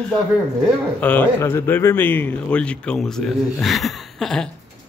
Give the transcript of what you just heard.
Dá vermelho, velho. Ah, trazer dois vermelhinhos, olho de cão você.